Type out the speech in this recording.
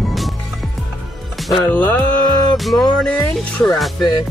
I love morning traffic.